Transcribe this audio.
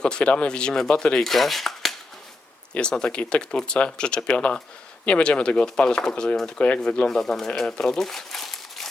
Otwieramy, widzimy bateryjkę. Jest na takiej tekturce przyczepiona. Nie będziemy tego odpalać, pokazujemy tylko, jak wygląda dany produkt.